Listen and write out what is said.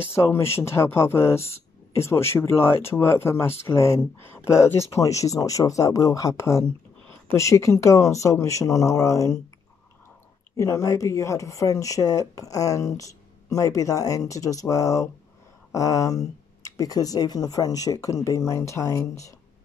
Soul mission to help others is what she would like, to work for masculine. But at this point, she's not sure if that will happen. But she can go on soul mission on her own. You know, maybe you had a friendship and maybe that ended as well, because even the friendship couldn't be maintained.